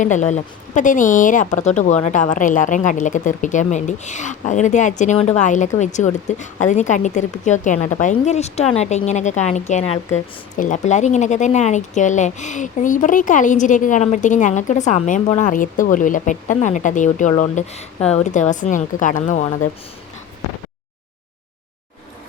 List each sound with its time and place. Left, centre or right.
0.0 s a woman's voice: left